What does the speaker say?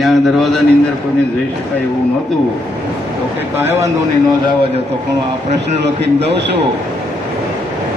ત્યાં દરવાજાની અંદર કોઈને જઈ શકાય એવું નહોતું. તો કે કાંઈ વાંધો નહીં, ન જવા દો, તો પણ આ પ્રશ્ન લખીને દઉં છું.